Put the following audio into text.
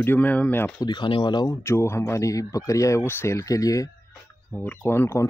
Video में मैं आपको दिखाने वाला हूँ जो हमारी बकरियाँ है वो सेल के लिए, और कौन कौन।